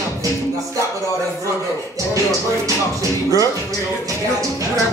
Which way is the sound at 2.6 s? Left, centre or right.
Right.